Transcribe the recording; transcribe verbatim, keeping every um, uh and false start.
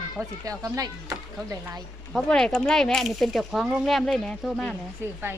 เขาสิไปเอากำไรอีกเขาได้หลาย เขาบ่ได้กำไรแหมอันนี้เป็นเจ้าของโรงแรมเลยแหมโทรมาแหม ซื้อไป